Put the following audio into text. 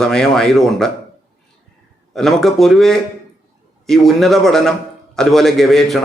സമയമായതുകൊണ്ട് നമുക്ക് പൊതുവെ ഈ ഉന്നത പഠനം, അതുപോലെ ഗവേഷണം.